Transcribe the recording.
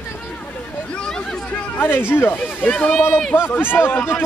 Allez Jules, dès que le ballon part, tu sautes. Dès que